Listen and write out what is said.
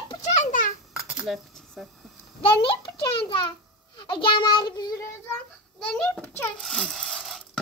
پچنده. لپچه. دنی پچنده. اگه مالی بزرگم دنی پچنده.